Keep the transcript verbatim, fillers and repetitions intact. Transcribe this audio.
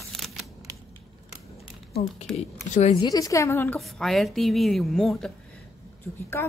Okay so guys ये इसका Amazon का fire TV remote जो कि काफ़ी।